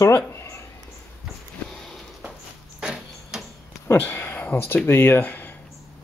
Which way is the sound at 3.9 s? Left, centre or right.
Left.